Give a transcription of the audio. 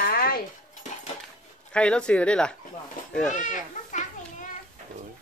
ไข่เราซื้อได้ล่ะ เออ